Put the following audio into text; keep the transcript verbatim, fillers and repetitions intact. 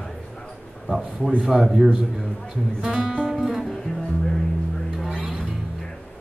About forty-five years ago to tune a guitar.